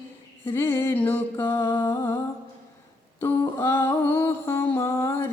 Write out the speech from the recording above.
रेणुका, तो आओ हमारे।